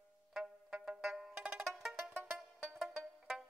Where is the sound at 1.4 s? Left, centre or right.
Centre.